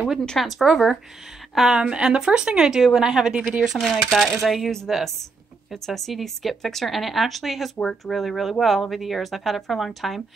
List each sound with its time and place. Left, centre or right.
0.4 s speech: centre
1.5 s a woman's voice: centre
7.7 s speech: centre
8.1 s speech: centre